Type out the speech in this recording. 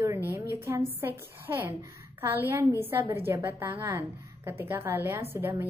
Your name, you can shake hand. Kalian bisa berjabat tangan ketika kalian sudah.